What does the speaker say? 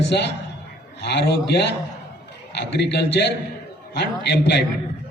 Arogya, agriculture and employment.